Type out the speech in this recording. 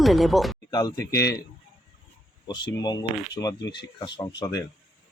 নেব। কাল থেকে পশ্চিমবঙ্গ উচ্চ মাধ্যমিক শিক্ষা সংসদের